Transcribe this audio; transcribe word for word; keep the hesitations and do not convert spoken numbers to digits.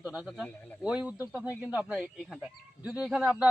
না চাচা, ওই উদ্যোক্তা থেকে কিন্তু আপনার এখানটা যদি এখানে আপনার।